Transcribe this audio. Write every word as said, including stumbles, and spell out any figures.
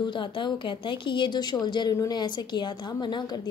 दूत आता है, वो कहता है कि ये जो सोल्जर इन्होंने ऐसे किया था, मना कर दिया।